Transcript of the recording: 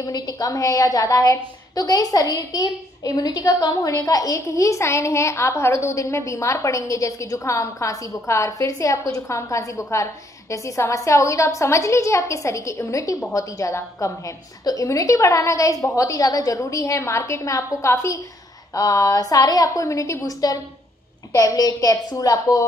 Immunity कम है या ज़्यादा है। तो गाइस शरीर की इम्यूनिटी का कम होने का एक ही साइन है, आप हर 2 दिन में बीमार पड़ेंगे, जैसे कि जुकाम, खांसी, बुखार। फिर से आपको जुकाम, खांसी, बुखार जैसी समस्या होगी तो आप समझ लीजिए आपके शरीर की इम्यूनिटी बहुत ही ज़्यादा कम है। तो इम्यूनिटी बढ़ाना गाइस बहुत ही ज़्यादा जरूरी है। मार्केट में आपको काफ़ी सारे आपको immunity booster tablet, capsule आपको